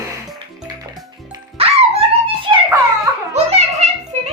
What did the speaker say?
Aa, bunu düşürdüm. Bunların hepsini.